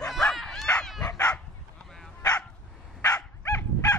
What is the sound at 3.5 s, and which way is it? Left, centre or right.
Dog, left.